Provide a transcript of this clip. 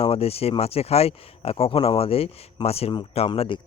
আমাদের সে মাছে খায় আর কখন আমাদের মাছের মুখটা আমরা দেখতে।